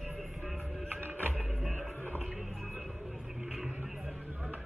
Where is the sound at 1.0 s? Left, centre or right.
Right.